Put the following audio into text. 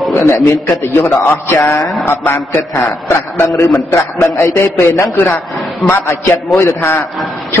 អ្នកមានកិត្តិយសដ៏អស្ចារ្យ អត់បានគិតថាត្រាស់ដឹងឬមិនត្រាស់ដឹងអីទេ។ ពេលហ្នឹងគឺថាបាត់អាចិត្តមួយទៅថា។